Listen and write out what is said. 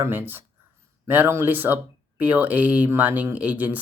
Merong list of POEA manning agency.